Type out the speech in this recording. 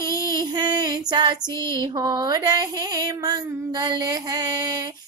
हैं चाची हो रहे मंगल है।